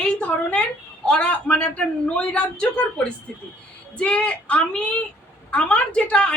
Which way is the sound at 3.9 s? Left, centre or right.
Centre.